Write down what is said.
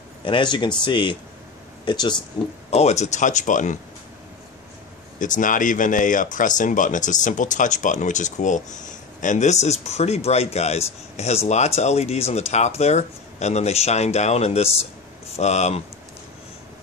And as you can see, it just, oh, it's a touch button. It's not even a press in button. It's a simple touch button, which is cool. And this is pretty bright, guys. It has lots of LEDs on the top there, and then they shine down, and this